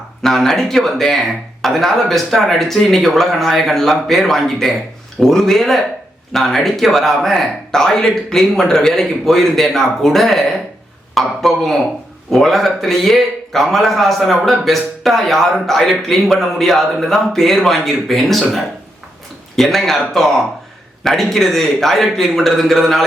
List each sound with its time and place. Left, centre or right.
0.2 s speech: centre